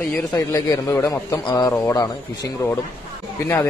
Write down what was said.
ഈ ഒരു സൈഡിലേക്ക് വരുമ്പോൾ ഇവിടെ മൊത്തം റോഡാണ്, ഫിഷിംഗ് റോഡും പിന്നെ.